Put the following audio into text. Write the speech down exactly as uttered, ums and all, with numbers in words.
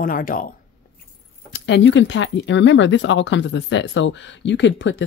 On our doll. And you can pat, and remember, this all comes as a set. So you could put this